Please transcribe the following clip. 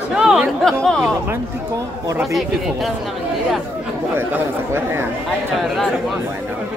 No, Lento y romántico o rapidito y fogoso. Detrás de una mentira Un poco de todo no se puede. Hay una verdad hermosa. Bueno.